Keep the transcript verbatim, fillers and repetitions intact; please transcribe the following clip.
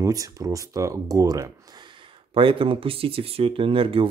Просто горы. Поэтому пустите всю эту энергию.